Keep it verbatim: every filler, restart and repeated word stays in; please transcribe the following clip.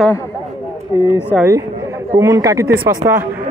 Et ça y est, pour moun qui quitte espace là.